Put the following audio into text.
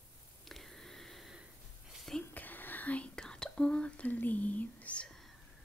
I think I got all of the leaves.